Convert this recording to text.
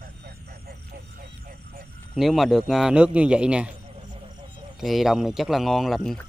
Nếu mà được nước như vậy nè thì đồng này chắc là ngon lành.